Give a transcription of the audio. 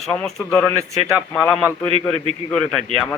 সমস্ত ধরনের সেট মালামাল তৈরি করে বিক্রি করে থাকি।